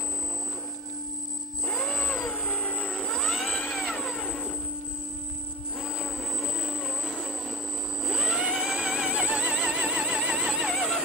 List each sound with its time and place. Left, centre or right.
1.9 s vehicle: left
3.2 s vehicle: centre
4.2 s music: centre
6.0 s vehicle: centre
8.0 s a sound: centre
10.5 s music: centre